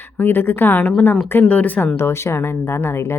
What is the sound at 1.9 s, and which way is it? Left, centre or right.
Speech, left.